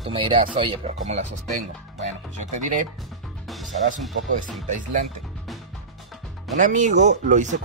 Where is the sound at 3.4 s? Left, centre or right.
Centre.